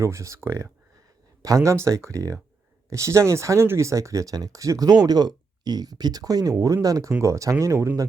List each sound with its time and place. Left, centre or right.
0.0 s speech: right
1.4 s speech: right
1.7 s speech: right
7.1 s speech: right